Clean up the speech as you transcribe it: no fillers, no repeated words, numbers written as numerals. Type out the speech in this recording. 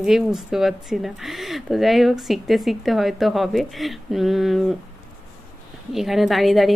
নিজেই বুঝতে পারছি না। তো যাই হোক, শিখতে শিখতে হয়তো হবে। এখানে দাঁড়িয়ে দাঁড়িয়ে।